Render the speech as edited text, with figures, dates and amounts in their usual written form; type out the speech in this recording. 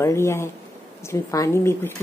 लिया है। इसमें पानी भी कुछ।